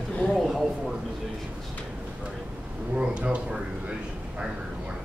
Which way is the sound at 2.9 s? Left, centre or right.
Centre.